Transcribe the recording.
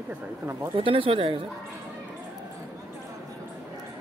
ठीक है सर, इतना बहुत। उतने से हो जाएगा सर।